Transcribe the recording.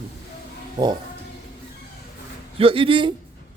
Oh. You are eating?